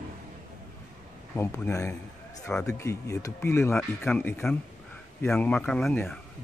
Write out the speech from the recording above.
Mempunyai strategi, yaitu pilihlah ikan-ikan yang makanannya.